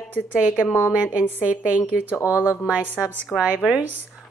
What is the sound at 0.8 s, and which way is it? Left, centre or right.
A woman's voice, centre.